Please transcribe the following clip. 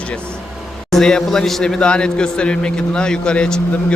Size yapılan işlemi daha net gösterebilmek adına yukarıya çıktım.